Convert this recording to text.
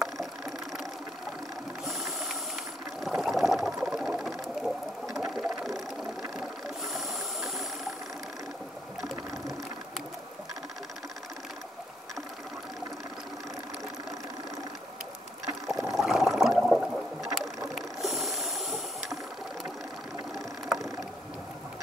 (no speech)